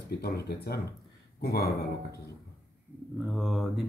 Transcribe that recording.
Spitalul Județean? Cum va avea loc acest lucru? Din